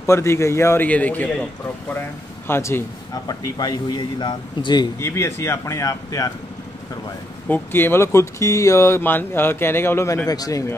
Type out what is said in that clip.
ऊपर दी गई है। और ये देखिए प्रॉपर है। हाँ जी। आप पट्टी पाई हुई है जी लाल। जी। ये भी ਅਸੀਂ अपने आप तैयार करवाया। ओके, मतलब खुद की कहने का मतलब मैन्युफैक्चरिंग है।